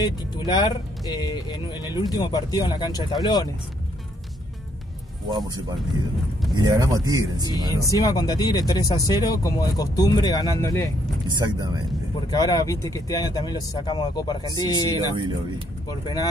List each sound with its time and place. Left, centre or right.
0.0 s speech: centre
6.5 s speech: centre
7.9 s speech: centre
11.3 s speech: centre
12.3 s speech: centre